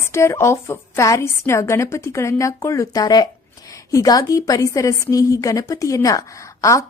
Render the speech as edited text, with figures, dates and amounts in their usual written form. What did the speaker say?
Plaster of ಪ್ಯಾರಿಸ್ನ ಗಣಪತಿಗಳನ್ನ ಕೊಳ್ಳುತ್ತಾರೆ. ಹೀಗಾಗಿ ಪರಿಸರ ಸ್ನೇಹಿ ಗಣಪತಿಯನ್ನ.